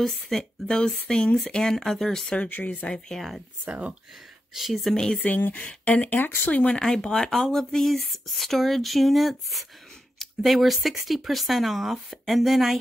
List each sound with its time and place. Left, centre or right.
0.0 s speech: centre
2.5 s speech: left
3.2 s speech: centre
3.6 s speech: right
4.6 s speech: centre
4.9 s speech: centre
5.2 s speech: left
6.0 s speech: left
6.7 s speech: centre